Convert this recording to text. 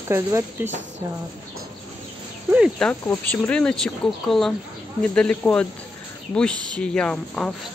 2,50. Ну и так, в общем, рыночек около, недалеко от Буссиям.